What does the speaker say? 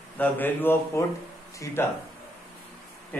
The value of put theta.